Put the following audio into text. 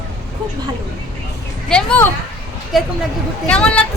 খুব ভালো। জেম্বু, কিরকম লাগছে ঘুরতে? কেমন লাগছে?